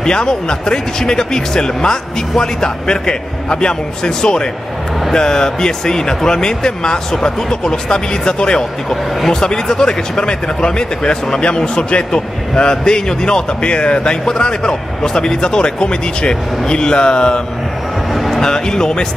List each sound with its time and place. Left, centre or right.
0.0 s speech: centre
14.2 s speech: centre
18.1 s vehicle: centre
18.4 s speech: centre